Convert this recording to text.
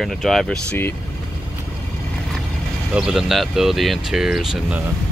In the driver's seat. Other than that though, the interior's in